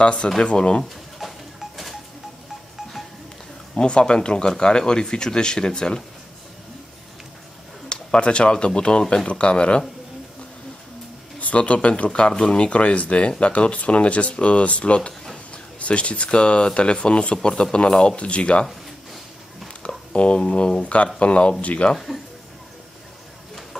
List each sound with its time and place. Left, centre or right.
0.0 s speech: left
1.2 s a sound: centre
3.7 s speech: left
7.9 s speech: left
11.3 s speech: left
12.1 s speech: left
20.1 s speech: left
20.8 s speech: left
21.9 s speech: centre